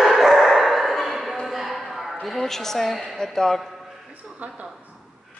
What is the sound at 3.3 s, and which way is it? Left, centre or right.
Speech, centre.